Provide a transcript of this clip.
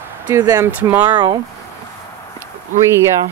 Do them tomorrow.